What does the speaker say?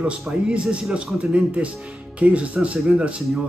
Los países y los continentes que ellos están sirviendo al Señor.